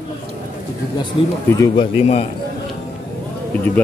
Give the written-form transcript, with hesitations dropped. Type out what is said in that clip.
17.5. 17.5. 17.